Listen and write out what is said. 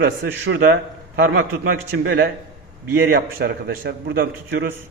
Burası şurada parmak tutmak için böyle bir yer yapmışlar arkadaşlar. Buradan tutuyoruz.